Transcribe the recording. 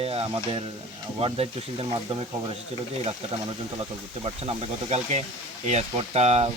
আমাদের ওয়ার্ড দায়িত্বশীলদের মাধ্যমে খবর এসেছিল যে এই রাস্তাটা মানুষজন চলাচল করতে পারছে না। আমরা গতকালকে এই স্পটটা